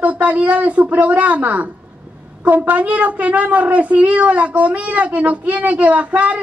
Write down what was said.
Totalidad de su programa. Compañeros que no hemos recibido la comida que nos tienen que bajar.